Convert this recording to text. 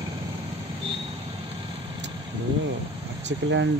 ఇప్పుడు అర్చక ల్యాండ్.